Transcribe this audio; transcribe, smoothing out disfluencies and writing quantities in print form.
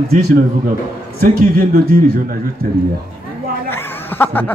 Byinshi nabivuga. Ce qui vient de dire, je n'ajoute rien.